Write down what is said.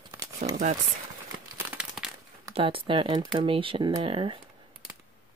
So that's their information there.